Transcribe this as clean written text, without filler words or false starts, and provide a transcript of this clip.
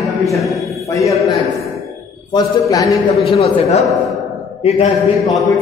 Commission, 5-year plans. First Planning Commission was set up. It has been copied.